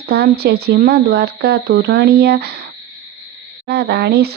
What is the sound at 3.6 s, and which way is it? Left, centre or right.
Speech, right.